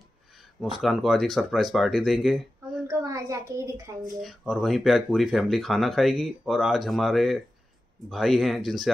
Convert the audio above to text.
मुस्कान को आज एक सरप्राइज पार्टी देंगे। हम उनको वहाँ जाके ही दिखाएंगे। और वहीं पे आज पूरी फैमिली खाना खाएगी। और आज हमारे भाई हैं जिनसे।